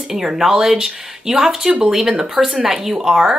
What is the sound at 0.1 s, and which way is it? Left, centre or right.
Speech, right.